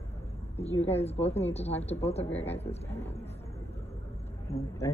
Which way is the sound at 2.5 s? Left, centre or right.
Left.